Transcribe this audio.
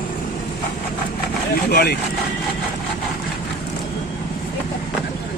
वाली।